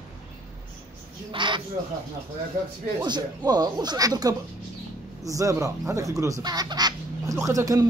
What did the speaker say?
واش دركا الزبره هذاك الكروزب واحد الوقيته كان.